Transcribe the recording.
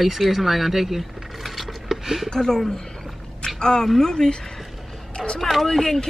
Are you scared somebody gonna take you? Cause on movies, somebody always getting